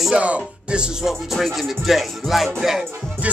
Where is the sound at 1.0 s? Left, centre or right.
Centre.